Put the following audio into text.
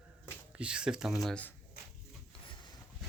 Jakiś syf tam jest.